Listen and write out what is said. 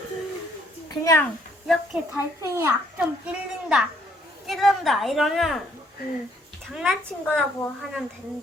그냥 이렇게 달팽이 약점 찔린다, 찌른다 이러면 장난친 거라고 하면.